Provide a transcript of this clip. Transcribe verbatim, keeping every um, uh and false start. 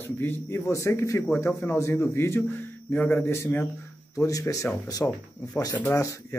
Vídeo. E você que ficou até o finalzinho do vídeo, meu agradecimento todo especial. Pessoal, um forte abraço e